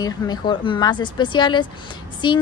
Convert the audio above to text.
Mejor, más especiales, sin